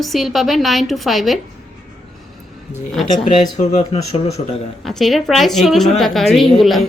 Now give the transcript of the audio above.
Seal পাবেন 9 to 5 এর। এটা প্রাইস পড়বে আপনার 1600 টাকা। আচ্ছা, এটার প্রাইস 1600 টাকা রিংগুলো।